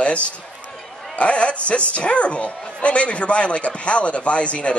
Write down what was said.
List. That's just terrible. I think maybe if you're buying like a pallet of Visine at